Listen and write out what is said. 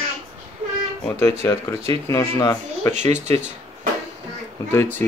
Вот эти открутить нужно, почистить. Вот эти.